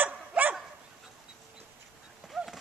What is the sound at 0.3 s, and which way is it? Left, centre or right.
Dog, right.